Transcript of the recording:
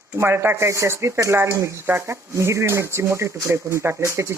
तुम्हाला टाकायची असली तर लाल मिरची टाका. मी हिरवी मिरची मोठे तुकडे करून टाकले, त्याची.